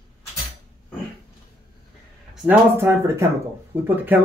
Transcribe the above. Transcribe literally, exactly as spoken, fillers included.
So now it's time for the chemical. We put the chemical.